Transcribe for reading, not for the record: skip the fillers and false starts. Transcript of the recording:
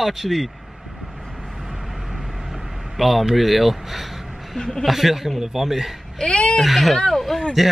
Actually. Oh, I'm really ill. I feel like I'm going to vomit. Ew, get out. Yeah.